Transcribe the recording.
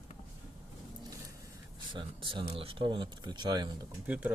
Все налаштовано, підключаємо до комп'ютера.